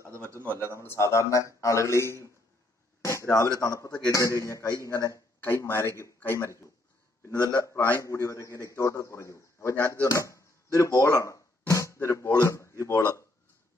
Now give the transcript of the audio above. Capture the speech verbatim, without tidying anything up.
അത് മറ്റൊന്നുമല്ല, നമ്മൾ സാധാരണ ആളുകൾ ഈ രാവിലെ തണുപ്പത്തൊക്കെ എഴുന്നേറ്റ് കഴിഞ്ഞാൽ കൈ ഇങ്ങനെ കൈ മരയ്ക്കും, കൈ മരയ്ക്കും. പിന്നെ ഇതല്ല പ്രായം കൂടിയവരൊക്കെ രക്തോട്ടം കുറഞ്ഞു പോകും. അപ്പൊ ഞാനിത് കണ്ടോ, ഇതൊരു ബോളാണ്, ഇതൊരു ബോൾ കണ്ടോ, ഈ ബോള്.